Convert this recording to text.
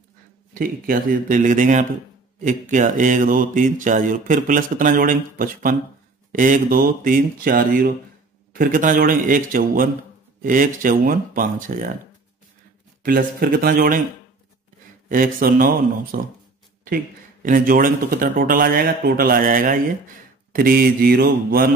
ठीक, 81 तो लिख देंगे यहाँ पे 1 1 2 3 4 0। फिर प्लस कितना जोड़ेंगे 55, 1 2 3 4 0। फिर कितना जोड़ेंगे 1 54, 1 54 5000, प्लस फिर कितना जोड़ेंगे 109 900। ठीक, इन्हें जोड़ेंगे तो कितना टोटल आ जाएगा, टोटल आ जाएगा ये 301।